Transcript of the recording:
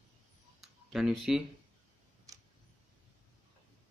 Can you see?